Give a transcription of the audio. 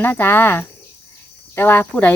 นะจ้า แต่ว่าผู้ใด